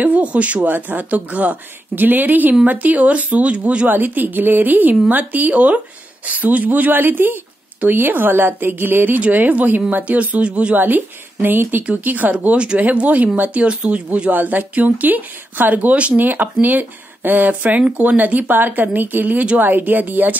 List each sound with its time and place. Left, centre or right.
0.0 s speech: right
0.6 s speech: right
3.9 s speech: right
10.8 s speech: right